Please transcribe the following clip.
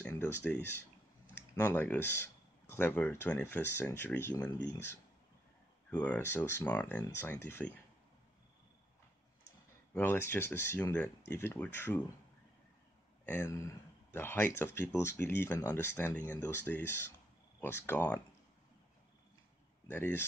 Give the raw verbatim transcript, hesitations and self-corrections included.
In those days. Not like us clever twenty-first century human beings who are so smart and scientific. Well, let's just assume that if it were true, and the height of people's belief and understanding in those days was God, that is,